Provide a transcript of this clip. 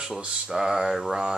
Specialist. I run.